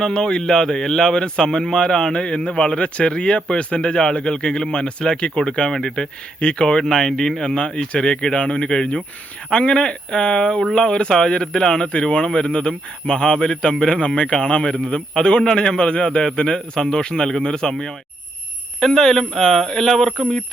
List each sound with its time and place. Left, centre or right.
0.0 s a man's voice: centre